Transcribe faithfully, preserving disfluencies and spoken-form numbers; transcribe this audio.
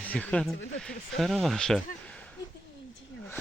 Хороша.